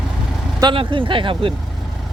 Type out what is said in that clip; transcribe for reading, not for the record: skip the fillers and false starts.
ตอนกลางคืนใครขับขึ้น?